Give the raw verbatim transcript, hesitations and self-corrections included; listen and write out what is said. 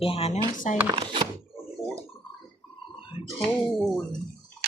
ไปหาแนวใส่ ปูน พูน